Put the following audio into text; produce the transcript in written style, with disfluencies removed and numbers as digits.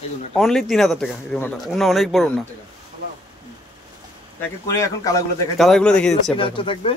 Only 3000 টাকা। এই ওনাটা, ওনা অনেক বড় ওনা। এক এক করে এখন কালারগুলো দেখাই, কালারগুলো দেখিয়ে দিচ্ছি আমরা। থাকবে।